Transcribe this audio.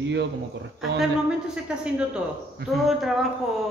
Como corresponde. Hasta el momento se está haciendo todo el trabajo.